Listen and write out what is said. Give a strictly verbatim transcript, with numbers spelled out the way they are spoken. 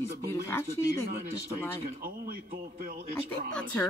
She's beautiful. Actually, they look just alike. Can only fulfill its I think that's her.